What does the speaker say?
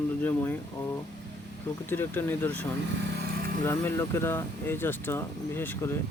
সৌন্দর্যময় ও প্রকৃতির একটা নিদর্শন। গ্রামের লোকেরা এই চাষটা বিশেষ করে।